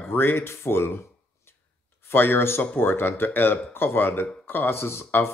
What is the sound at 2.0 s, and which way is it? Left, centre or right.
Speech, left.